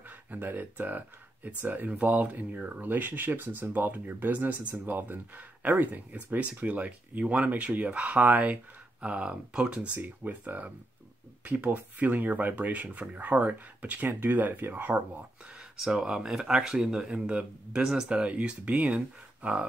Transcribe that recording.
and that it's involved in your relationships, it's involved in your business, it's involved in everything. It's basically like you want to make sure you have high potency with people feeling your vibration from your heart, but you can't do that if you have a heart wall. So if actually in the business that I used to be in,